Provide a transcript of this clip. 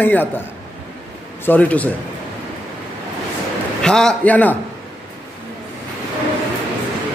नहीं आता है, सॉरी टू से। हाँ या ना?